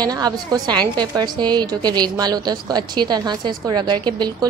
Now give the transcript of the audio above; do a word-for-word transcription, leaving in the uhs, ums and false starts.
है ना। आप इसको सैंड पेपर से, जो कि रेगमाल होता है, उसको अच्छी तरह से इसको रगड़ के बिल्कुल।